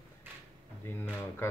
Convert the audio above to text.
Din